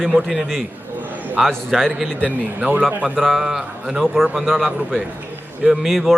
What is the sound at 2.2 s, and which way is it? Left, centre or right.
Speech, right.